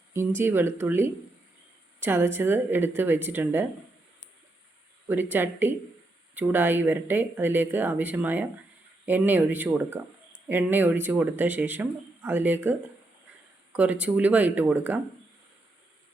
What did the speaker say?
ഇഞ്ചി വെളുത്തുള്ളി ചതച്ചത് എടുത്ത് വെച്ചിട്ടുണ്ട്. ഒരു ചട്ടി ചൂടായി വരട്ടെ. അതിലേക്ക് ആവശ്യമായ എണ്ണ ഒഴിച്ചു കൊടുക്കാം. എണ്ണ ഒഴിച്ചു കൊടുത്ത ശേഷം അതിലേക്ക് കുറച്ച് ഉലുവ ഇട്ട് കൊടുക്കാം.